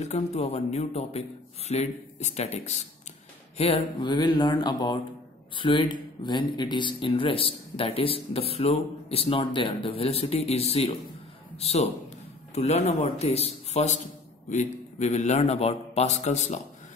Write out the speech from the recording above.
Welcome to our new topic, fluid statics. Here we will learn about fluid when it is in rest, that is, the flow is not there, the velocity is zero. So to learn about this, first we will learn about Pascal's law.